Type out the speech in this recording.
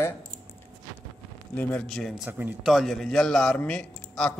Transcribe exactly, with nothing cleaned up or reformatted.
L'emergenza, quindi togliere gli allarmi. A.